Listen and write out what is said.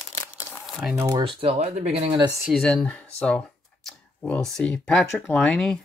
I know we're still at the beginning of the season, so we'll see. Patrik Laine.